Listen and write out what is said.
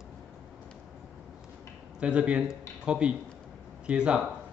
在这边 copy 贴上。